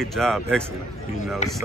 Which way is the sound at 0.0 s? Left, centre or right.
Centre.